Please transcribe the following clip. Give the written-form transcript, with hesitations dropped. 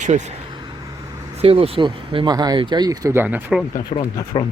Щось силосу вимагають, а їх туди, на фронт, на фронт, на фронт.